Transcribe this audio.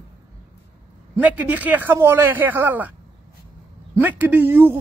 Nekk di xeex, xamoo lay xeex lan la, nekk di yuuxu.